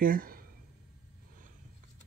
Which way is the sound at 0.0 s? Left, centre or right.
Right.